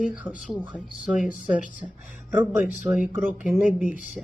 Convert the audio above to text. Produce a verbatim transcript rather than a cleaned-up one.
Тихо слухай своє серце, роби свої кроки, не бійся.